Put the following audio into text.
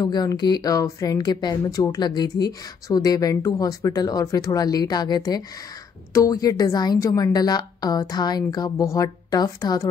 हो गया, उनकी फ्रेंड के पैर में चोट लग गई थी, so they went to hospital और फिर थोड़ा लेट आ गए थे। तो ये डिज़ाइन जो मंडला था इनका बहुत टफ था।